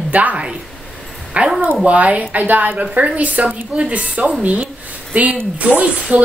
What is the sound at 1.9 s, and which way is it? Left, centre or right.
A woman's voice, right.